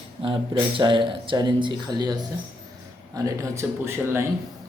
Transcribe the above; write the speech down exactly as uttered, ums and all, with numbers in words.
প্রায় চার চার ইঞ্চি খালি আছে। আর এটা হচ্ছে পুশের লাইন।